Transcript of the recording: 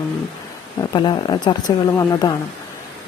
പല ചർച്ചകളും വന്നതാണ്.